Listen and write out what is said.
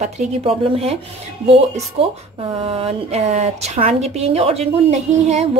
पथरी की प्रॉब्लम है वो इसको छान के पियेंगे, और जिनको नहीं है वो।